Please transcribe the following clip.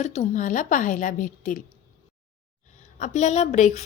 तुम्हाला पाहायला भेटतील. आपल्याला.